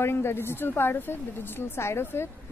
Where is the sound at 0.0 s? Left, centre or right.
Left.